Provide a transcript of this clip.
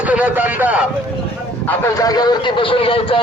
न थांबता आपण जागेवरती बसून घ्यायचं.